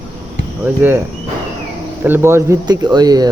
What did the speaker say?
ওই যে তাহলে বয়স ভিত্তিক ওই।